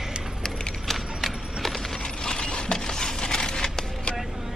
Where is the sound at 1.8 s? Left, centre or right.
Left.